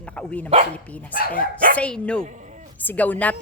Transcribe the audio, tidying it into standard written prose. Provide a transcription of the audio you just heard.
Nakauwi ng Pilipinas. Kaya say no. Sigaw natin.